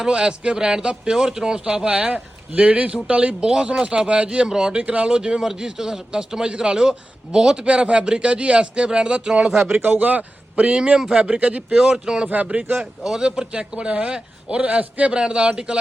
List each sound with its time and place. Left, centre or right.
0.0 s a man's voice: centre
9.8 s a man's voice: right
10.8 s speech: centre
11.2 s a man's voice: right
11.8 s speech: centre
12.3 s a man's voice: right
13.0 s a man's voice: centre